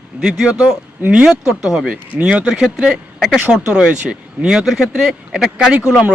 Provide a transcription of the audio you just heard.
দ্বিতীয়ত নিয়ত করতে হবে। নিয়তের ক্ষেত্রে একটা শর্ত রয়েছে, নিয়তের ক্ষেত্রে একটা কারিকুলাম।